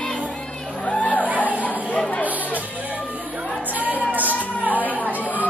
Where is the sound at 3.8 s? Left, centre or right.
Right.